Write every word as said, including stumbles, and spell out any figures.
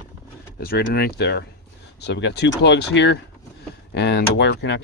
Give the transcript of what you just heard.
is right underneath there. So we've got two plugs here, and the wire connector.